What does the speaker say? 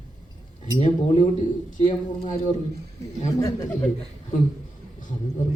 ഞാൻ ബോളിവുഡ് ചെയ്യാൻ പോകുന്ന ആര് പറഞ്ഞു? ഞാൻ പറഞ്ഞിട്ടില്ലല്ലോ. അത്.